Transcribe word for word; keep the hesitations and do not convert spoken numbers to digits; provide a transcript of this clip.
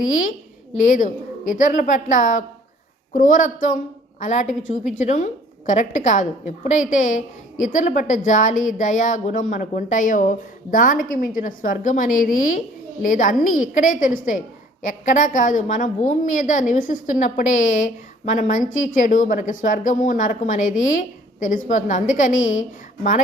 లేదు. ఇతరుల పట్ల క్రూరత్వం అలాంటివి చూపించడం కరెక్ట్ కాదు. ఎప్పుడైతే ఇతరుల పట్ల జాలి, దయ గుణం మనకు ఉంటాయో దానికి మించిన స్వర్గం అనేది లేదు. అన్నీ ఇక్కడే తెలుస్తాయి, ఎక్కడా కాదు. మనం భూమి మీద నివసిస్తున్నప్పుడే మన మంచి చెడు, మనకి స్వర్గము నరకం అనేది తెలిసిపోతుంది. అందుకని మన.